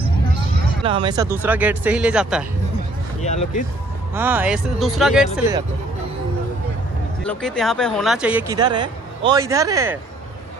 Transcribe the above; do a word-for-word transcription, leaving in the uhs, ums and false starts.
ना हमेशा दूसरा गेट से ही ले जाता है ये आलोकित। हाँ, ऐसे दूसरा गेट से ले जाता है। आलोकित यहाँ पे होना चाहिए, किधर है? ओ इधर है।